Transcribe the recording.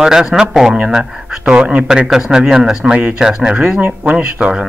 Раз напомнено, что неприкосновенность моей частной жизни уничтожена.